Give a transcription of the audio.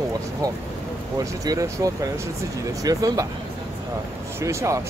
我时候，我是觉得说可能是自己的学分吧，啊，学校。